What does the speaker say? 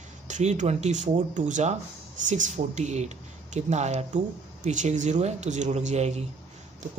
324 2 ज़ा 648, कितना आया 2, पीछे एक 0 है तो 0 लग जाएगी। तो।